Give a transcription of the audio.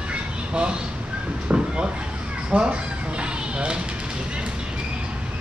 Huh? What? Huh? Okay.